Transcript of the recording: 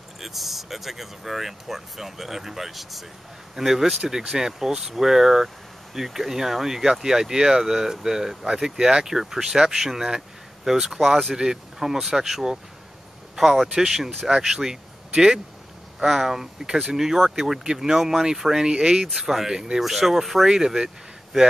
I think it's a very important film that everybody should see. And they listed examples where you got the idea, the I think the accurate perception that those closeted homosexual politicians actually did, because in New York they would give no money for any AIDS funding. Right, they were so afraid of it.